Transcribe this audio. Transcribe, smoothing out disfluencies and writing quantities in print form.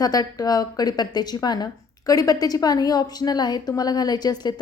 7-8 कढीपत्त्याची पानं. कढीपत्त्याची पानं ही ऑप्शनल आहे, तुम्हाला घालायची असले.